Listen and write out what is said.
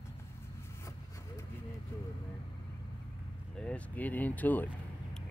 Let's get into it, man. Let's get into it.